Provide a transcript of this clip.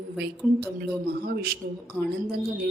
వైకుంఠంలో మహావిష్ణువు ఆనందంగా.